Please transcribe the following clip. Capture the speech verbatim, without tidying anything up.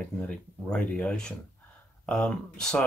Magnetic radiation. Um, so.